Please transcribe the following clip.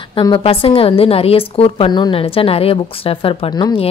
நம்ம பசங்க வந்து நிறைய ஸ்கோர் பண்ணணும்னு நினச்சா நிறைய புக்ஸ் ரெஃபர் பண்ணணும்.